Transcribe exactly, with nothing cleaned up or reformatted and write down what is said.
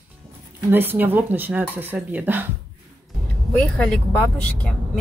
У нас сегодня влог начинается с обеда. Выехали к бабушке.